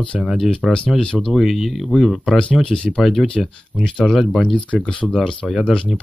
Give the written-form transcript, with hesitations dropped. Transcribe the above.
Я надеюсь, проснетесь. Вот вы проснетесь и пойдете уничтожать бандитское государство. Я даже не